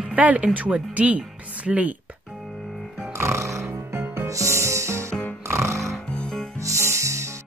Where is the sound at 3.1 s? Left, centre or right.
Right.